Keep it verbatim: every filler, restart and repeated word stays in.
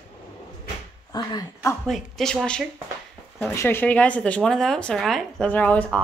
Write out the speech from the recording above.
All right. Oh, wait, dishwasher. Let me show, show you guys that there's one of those, all right? Those are always awesome.